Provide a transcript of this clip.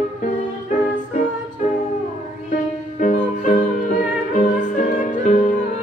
Let us adore him. Oh, come, let us adore.